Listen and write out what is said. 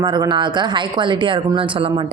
இருக்கும். நான் அதுக்காக ஹை குவாலிட்டியாக இருக்கும்லாம் சொல்ல மாட்டேன்.